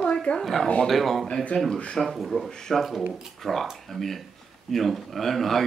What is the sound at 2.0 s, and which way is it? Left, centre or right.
Speech, centre.